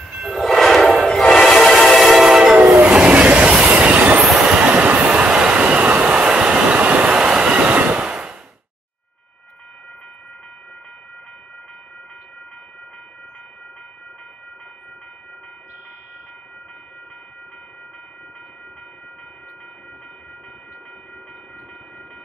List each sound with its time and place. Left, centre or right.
0.4 s train: centre
2.2 s train: centre; by 4.2 s right
4.2 s train: centre
4.5 s train: right